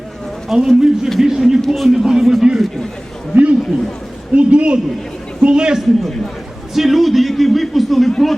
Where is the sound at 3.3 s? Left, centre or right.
Right.